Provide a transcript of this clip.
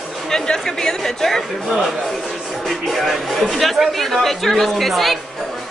Can Jessica be in the picture? Can Jessica be in the picture of us kissing?